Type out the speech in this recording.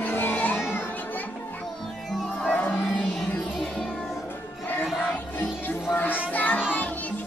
And I think to myself.